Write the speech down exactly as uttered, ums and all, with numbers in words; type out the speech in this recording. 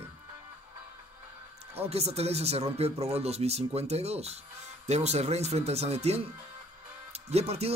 Aunque esta tendencia se rompió el Pro Bowl dos mil cincuenta y dos. Tenemos el Reims frente al Saint Etienne. Y el partido